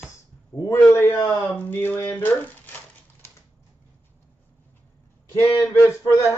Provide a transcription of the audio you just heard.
William Nylander. Canvas for the